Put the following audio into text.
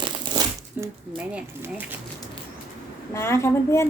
เห็นไหมเนี่ยเห็นไหม มาค่ะเพื่อนๆ